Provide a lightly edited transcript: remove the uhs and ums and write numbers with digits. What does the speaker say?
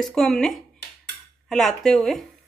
इसको हमने हिलाते हुए।